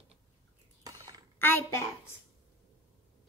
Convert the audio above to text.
I bet.